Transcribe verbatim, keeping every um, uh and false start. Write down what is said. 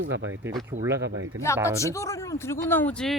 가봐야 돼. 이렇게 올라가 봐야 되나? 야, 아까 마을은? 지도를 좀 들고 나오지.